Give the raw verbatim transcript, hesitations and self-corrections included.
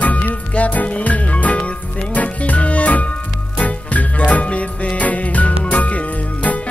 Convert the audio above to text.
You've got me thinking, you've got me thinking.